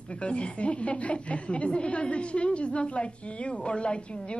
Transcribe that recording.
Because you see, because the change is not like you or like you.